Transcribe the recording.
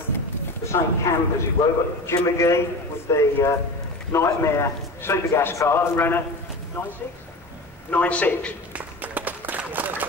The same camp, as it were. Got Jim McGee with the Nightmare Supergas car and ran a 9.6? 9.6.